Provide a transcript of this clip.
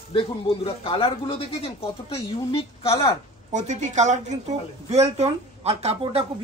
দেখুন বন্ধুরা, কালার গুলো দেখেছেন কতটা ইউনিক কালার। প্রতিটি কালার কিন্তু ডুয়েল টোন, আর কাপড়টা খুব।